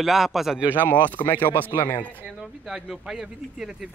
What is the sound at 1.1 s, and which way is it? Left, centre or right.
Speech, left.